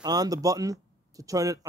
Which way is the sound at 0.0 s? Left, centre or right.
Centre.